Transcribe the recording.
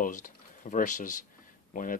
Versus when